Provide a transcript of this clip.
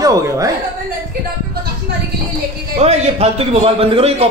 क्या हो गया भाई? लंच के नाम पे बताशी वाले के लिए लेके गए। ओए ये फालतू की मोबाइल बंद करो, ये।